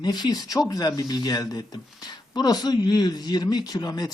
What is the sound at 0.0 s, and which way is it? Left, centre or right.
Speech, left.